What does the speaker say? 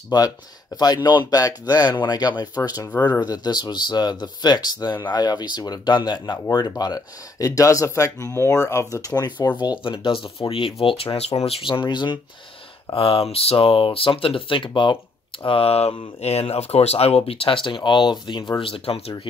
But if I'd known back then when I got my first inverter that this was the fix, then I obviously would have done that and not worried about it. It does affect more of the 24 volt than it does the 48 volt transformers for some reason. So something to think about. And of course, I will be testing all of the inverters that come through here.